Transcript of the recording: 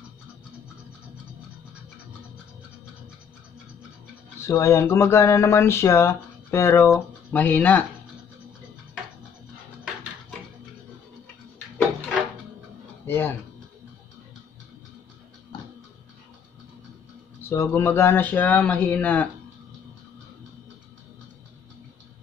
So ayan, gumagana naman siya pero mahina. Ayan. So gumagana siya, mahina.